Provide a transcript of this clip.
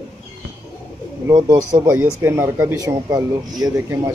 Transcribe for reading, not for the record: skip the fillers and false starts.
लो दोस्तों भाई, इसके नर का भी शौक कर लो। ये देखें।